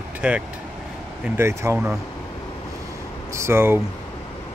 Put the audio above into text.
Protect in Daytona. So.